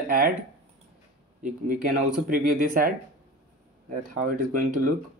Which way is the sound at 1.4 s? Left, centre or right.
Right.